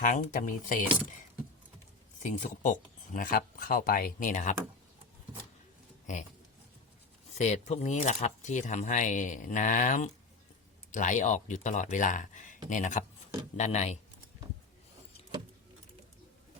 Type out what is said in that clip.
ครั้งจะมีเศษ สิ่งสกปรกนะครับ เข้าไปนี่นะครับ นี่ เศษพวกนี้แหละครับที่ทำให้น้ำ ไหลออกอยู่ตลอดเวลาเนี่ยนะครับ ด้านใน